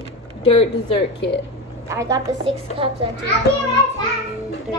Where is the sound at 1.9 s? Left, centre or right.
Centre.